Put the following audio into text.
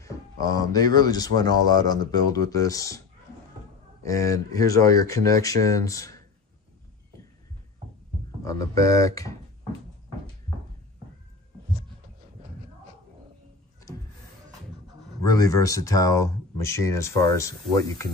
They really just went all out on the build with this. And here's all your connections on the back. Really versatile machine as far as what you can